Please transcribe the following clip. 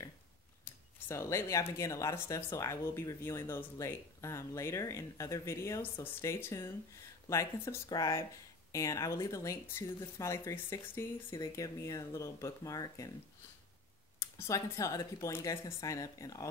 So lately I've been getting a lot of stuff, so I will be reviewing those later in other videos. So stay tuned, like and subscribe, and I will leave the link to the Smiley 360. See, they give me a little bookmark, and so I can tell other people, and you guys can sign up and